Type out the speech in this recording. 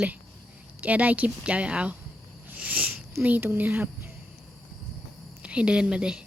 เลย จะได้คลิปยาวๆ นี่ตรงนี้ครับ ให้เดินมาเลย